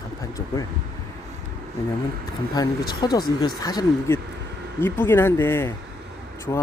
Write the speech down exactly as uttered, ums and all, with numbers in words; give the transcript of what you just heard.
간판 쪽을. 왜냐면 간판 이게 처져서 이거 사실은 이게 이쁘긴 한데. 좋아.